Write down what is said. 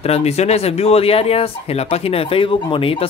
Transmisiones en vivo diarias en la página de Facebook Moneditas.